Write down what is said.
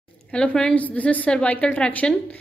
Hello friends, this is cervical traction.